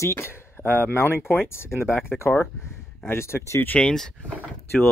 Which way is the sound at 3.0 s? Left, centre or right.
Left.